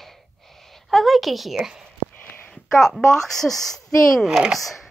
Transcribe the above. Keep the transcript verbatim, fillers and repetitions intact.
I like it here. Got boxes things.